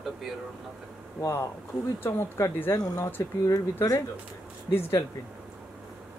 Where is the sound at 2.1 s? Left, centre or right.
Left.